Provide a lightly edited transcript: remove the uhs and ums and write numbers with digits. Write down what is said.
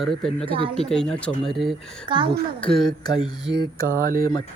പെന്നൊക്കെ കിട്ടിക്കഴിഞ്ഞാൽ ചുമര്, ബുക്ക്, കയ്യ്, കാല്, മറ്റു.